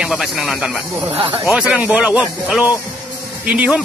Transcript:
Yang Bapak senang nonton, Pak? Bola. Oh, senang bola. Wah, kalau IndiHome.